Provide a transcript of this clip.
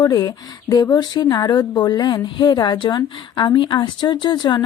করে দেবর্ষি নারদ বললেন, হে রাজন, আমি আশ্চর্যজনক।